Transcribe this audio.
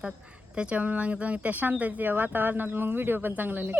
त्याच्यामुळे मग त्या शांततेच्या वातावरणात मग व्हिडिओ पण चांगला निघतो.